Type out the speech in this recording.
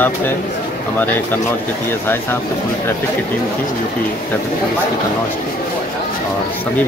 थे, हमारे कन्नौज के TSI साहब थे, पूरी ट्रैफिक की टीम थी, UP traffic police की कन्नौज की, और सभी।